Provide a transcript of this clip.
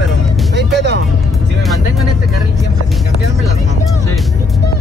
Pero no hay pedo. Si me mantengo en este carril siempre, sin cambiarme las manos. Sí.